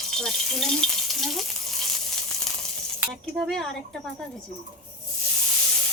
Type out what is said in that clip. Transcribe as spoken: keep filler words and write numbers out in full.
এবার তুলে নেব। একইভাবে আর একটা পাতা ভেজে নেব।